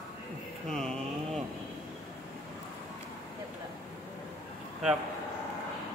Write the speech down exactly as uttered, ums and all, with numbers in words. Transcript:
อืม แซ่บ ครับ.